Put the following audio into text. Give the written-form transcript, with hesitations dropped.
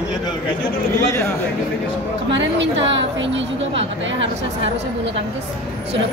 Kemarin minta venue juga Pak, katanya seharusnya bulu tangkis sudah.